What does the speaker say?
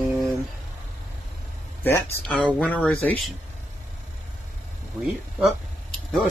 And that's our winterization. No,